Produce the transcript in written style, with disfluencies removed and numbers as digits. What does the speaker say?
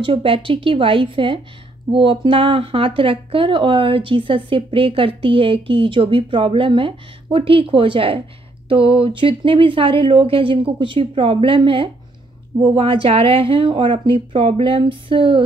जो पैट्रिक की वाइफ है वो अपना हाथ रखकर और जीसस से प्रे करती है कि जो भी प्रॉब्लम है वो ठीक हो जाए। तो जितने भी सारे लोग हैं जिनको कुछ भी प्रॉब्लम है वो वहाँ जा रहे हैं और अपनी प्रॉब्लम्स।